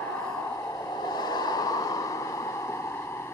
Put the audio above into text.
(no speech)